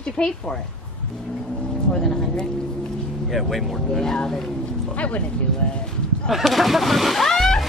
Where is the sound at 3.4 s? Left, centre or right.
Centre.